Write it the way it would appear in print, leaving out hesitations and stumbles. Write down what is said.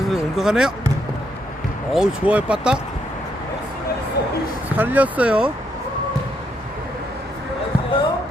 옮겨가네요. 어우, 좋아요, 빠따. 살렸어요.